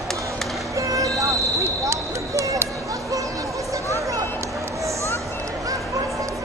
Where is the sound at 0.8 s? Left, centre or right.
Right.